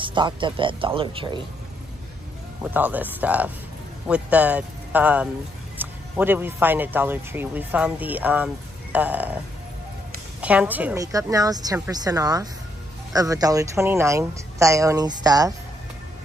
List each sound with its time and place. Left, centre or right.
0.0 s speech: centre
2.6 s speech: centre
10.4 s speech: centre